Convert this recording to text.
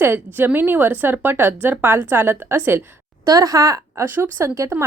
जमिनीवर सरपटत जर पाल चालत असेल तर हा अशुभ संकेत.